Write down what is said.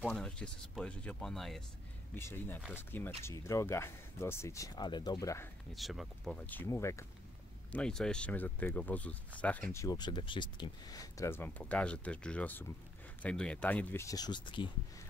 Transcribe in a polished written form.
Opony, możecie sobie spojrzeć, opona jest Michelina CrossClimate, czyli droga, dosyć, ale dobra, nie trzeba kupować zimówek. No i co jeszcze mnie do tego wozu zachęciło przede wszystkim, teraz wam pokażę, też dużo osób znajduje tanie 206.